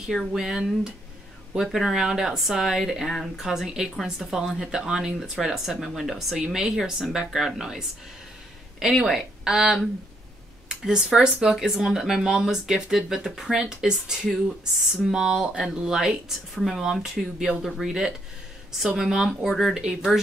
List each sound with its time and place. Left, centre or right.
0.1 s speech: centre
8.9 s speech: centre
9.4 s speech: centre
11.6 s speech: centre